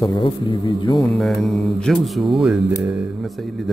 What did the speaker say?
نسرعوا في les vidéos ونتجاوزوا المسائل اللي.